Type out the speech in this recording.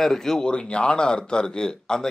இருக்கு? ஒரு ஞான அர்த்தம் இருக்கு. அந்த